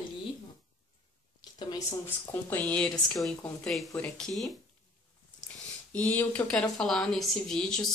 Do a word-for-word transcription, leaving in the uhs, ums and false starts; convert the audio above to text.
Ali, que também são os companheiros que eu encontrei por aqui. E o que eu quero falar nesse vídeo.